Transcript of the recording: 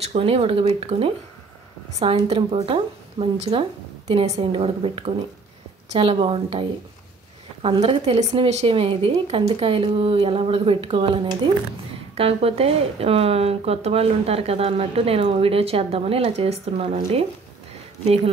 ఉడకబెట్టుకొని సాయంత్రం పూట మంచిగా తినేసేయండి ఉడకబెట్టుకొని, చాలా బాగుంటాయి. అందరికీ తెలిసిన విషయమే ఇది, కందికాయలు ఎలా ఉడకబెట్టుకోవాలనేది. కాకపోతే కొత్త వాళ్ళు ఉంటారు కదా అన్నట్టు నేను వీడియో చేద్దామని ఇలా చేస్తున్నానండి. మీకు.